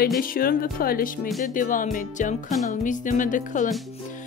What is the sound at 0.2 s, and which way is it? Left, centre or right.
Speech, left.